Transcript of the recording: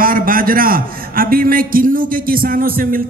बाजरा। अभी मैं किन्नू के किसानों से मिलता।